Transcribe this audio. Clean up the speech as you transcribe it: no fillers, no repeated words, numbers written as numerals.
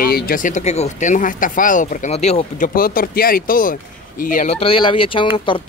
Yo siento que usted nos ha estafado porque nos dijo, yo puedo tortear y todo. Y el otro día la vi echando unas tortillas.